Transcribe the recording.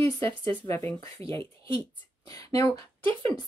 Surfaces rubbing create heat. Now, different